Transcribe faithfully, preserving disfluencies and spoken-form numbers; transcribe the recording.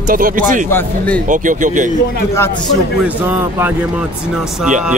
Tan twò piti? Ok, ok, ok. Tout atis yo prezan, pa gen manti nan sa. Yeah.